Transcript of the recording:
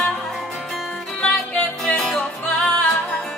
Ma che freddo fa.